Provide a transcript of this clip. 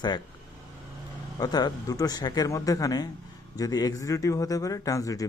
Sec, অর্থাৎ দুটো স্যাকের মধ্যেখানে যদি এক্সিকিউটিভ হতে পারে, ট্রানসুডেটিভ।